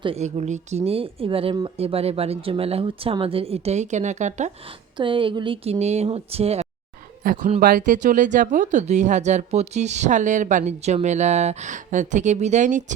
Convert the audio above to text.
তো এগুলি কিনে এবারে বাণিজ্য মেলা হচ্ছে আমাদের এটাই কেনাকাটা। তো এগুলি কিনে হচ্ছে এখন বাড়িতে চলে যাব। তো 2025 সালের বাণিজ্য মেলা থেকে বিদায় নিচ্ছি।